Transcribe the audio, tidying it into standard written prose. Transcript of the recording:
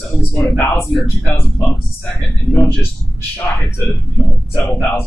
Something's going 1,000 or 2,000 kilometers a second, and you don't just shock it to several thousand.